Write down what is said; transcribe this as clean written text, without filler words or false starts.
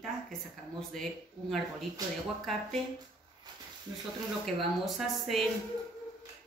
Que sacamos de un arbolito de aguacate. Nosotros lo que vamos a hacer.